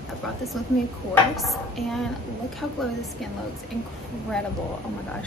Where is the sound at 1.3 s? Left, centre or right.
Centre.